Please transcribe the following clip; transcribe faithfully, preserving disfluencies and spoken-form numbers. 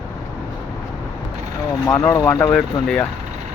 మనోడు వంట పెడుతుంది ఇక.